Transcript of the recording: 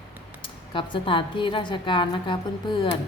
กับสถานที่ราชการนะคะเพื่อนๆ